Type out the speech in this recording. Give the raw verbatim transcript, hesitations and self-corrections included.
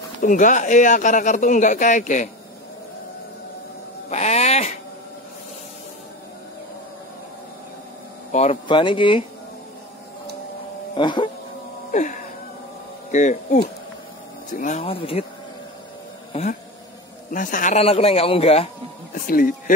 Tunggak eh akar-akar tunggak kae ke. Peh. Korban iki. Oke, uh. Cik nglawan begitu. Hah? Penasaran aku nek nggak munggah. Asli.